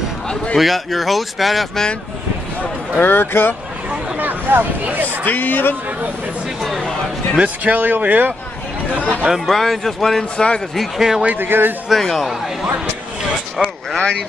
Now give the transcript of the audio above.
We got your host, Badass Man, Erica, Steven, Miss Kelly over here, and Brian just went inside because he can't wait to get his thing on. Oh, and I need